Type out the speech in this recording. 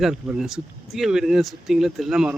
இருக்குது பாருங்கள். சுற்றியும் வீடுங்க, சுற்றிங்களா தென்னை மரம்.